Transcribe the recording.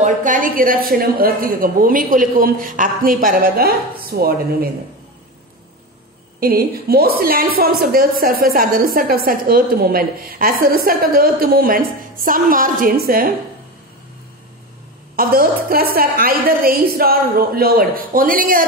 Volcanic ഇറപ്ഷനും earth ക്വേക്കും, ഭൂമി കുലുക്കവും അഗ്നിപർവ്വത സ്ഫോടനവും എന്ന്. ഇനി most landforms of the earth surface are the result of such earth movement. As a result of the earth movements, some margins of the earth crust are either raised or lowered. ഒന്നില്ലെങ്കിൽ.